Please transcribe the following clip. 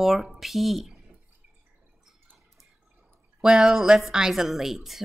4P. Well, let's isolate.